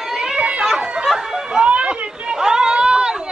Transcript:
Oye,